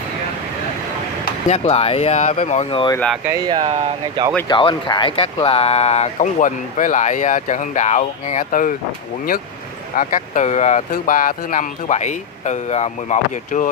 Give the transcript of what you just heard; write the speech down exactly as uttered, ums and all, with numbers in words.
Nhắc lại với mọi người là cái ngay chỗ cái chỗ anh Khải cắt là Cống Quỳnh với lại Trần Hưng Đạo, ngay ngã tư quận Nhất, cắt từ thứ ba, thứ năm, thứ bảy từ mười một giờ trưa.